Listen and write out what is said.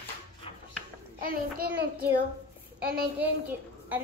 And I didn't do.